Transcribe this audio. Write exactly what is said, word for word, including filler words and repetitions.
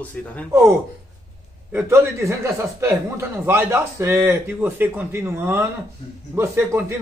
Você, tá vendo? Ô, eu tô lhe dizendo que essas perguntas não vai dar certo. E você continuando, você continua.